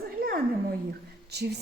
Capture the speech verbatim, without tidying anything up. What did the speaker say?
Розглянемо їх. Чи